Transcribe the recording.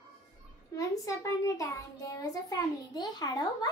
Once upon a time, there was a family. They had a